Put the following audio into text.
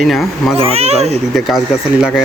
না, মাঝে মাঝে যাই। এদিক দিয়ে গাছ গাছালি লাগাই।